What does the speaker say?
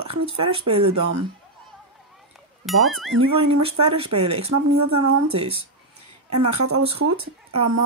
Echt niet verder spelen dan. Wat? Nu wil je niet meer verder spelen. Ik snap niet wat aan de hand is. Emma, gaat alles goed? Oh man.